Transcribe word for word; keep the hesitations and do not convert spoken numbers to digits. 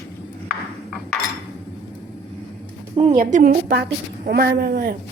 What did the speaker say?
มึงเงียบดิมึงบุบปากดิเอาไม่ไม่ไม่